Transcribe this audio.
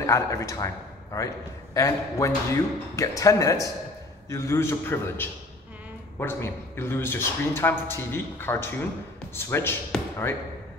Add it every time, all right? And when you get 10 minutes, you lose your privilege. What does it mean? You lose your screen time for TV, cartoon, Switch, all right?